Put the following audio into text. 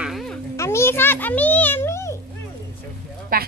อามีครับอามีอามี ไป